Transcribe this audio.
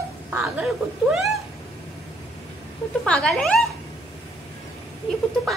पागल कुत्तू है, कुत्तू पागल है ये कुत्तू।